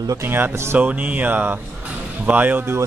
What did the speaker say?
Looking at the Sony Vaio Duo